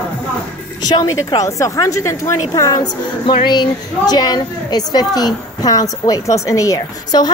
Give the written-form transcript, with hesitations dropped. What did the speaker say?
Show me the crawl. So 120 pounds, Maureen, Jen is 50 pounds weight loss in a year. So how